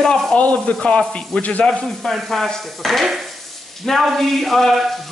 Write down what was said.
Off all of the coffee, which is absolutely fantastic, okay? Now the